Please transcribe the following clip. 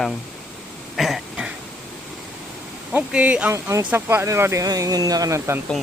Okay, ang sapa nila di ingon nga kanang tantong.